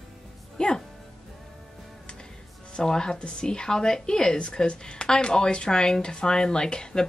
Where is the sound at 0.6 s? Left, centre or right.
Left.